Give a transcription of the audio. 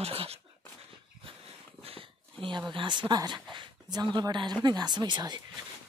घर। यहाँ अब घाँसमा आएर, जङ्गलबाट आएर पनि घाँसमै छ।